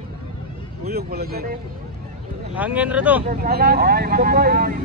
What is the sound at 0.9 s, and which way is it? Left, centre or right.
Vehicle, right.